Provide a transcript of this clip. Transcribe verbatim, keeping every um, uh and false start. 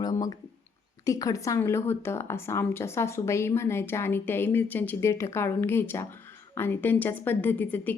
मग तिखट चांगलं होतं असं आमच्या सासूबाई म्हणायच्या आणि त्याही मिरच्यांची देठं काढून घ्यायच्या आणि त्यांच्याच पद्धतीचं.